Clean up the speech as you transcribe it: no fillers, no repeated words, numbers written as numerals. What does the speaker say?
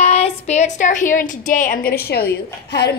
Guys, Spirit Star here, and today I'm going to show you how to